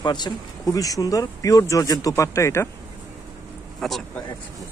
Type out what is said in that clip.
পারছেন, খুবই সুন্দর পিওর জর্জেট দোপাট্টা এটা। আচ্ছা।